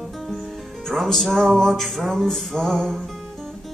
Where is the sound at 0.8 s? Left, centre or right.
Centre.